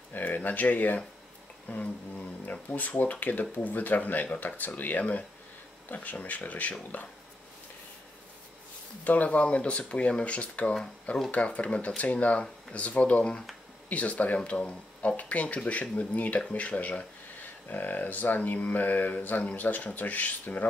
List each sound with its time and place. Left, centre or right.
0.1 s speech: left
9.0 s speech: left